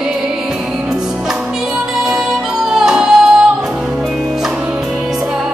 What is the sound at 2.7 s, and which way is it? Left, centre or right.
Music, centre.